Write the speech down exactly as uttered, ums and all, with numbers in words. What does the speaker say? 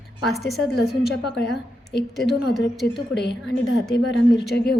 पाच ते सात लसूणच्या पाकळ्या, एक ते दोन अद्रकचे तुकडे आणि दहा ते बारा मिरच्या घेऊन.